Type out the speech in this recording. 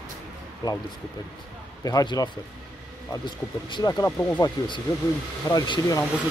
L-au descoperit. Pe Hagi la fel. L-a descoperit. Și dacă l-a promovat Iosif, eu pe Hagi l-am văzut.